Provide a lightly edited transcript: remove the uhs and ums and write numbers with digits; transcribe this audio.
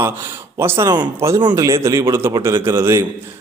வசனம் 11 தெளிவுபடுத்தப்பட்டிருக்கிறது.